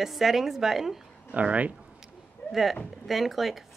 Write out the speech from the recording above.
The settings button. All right. Then click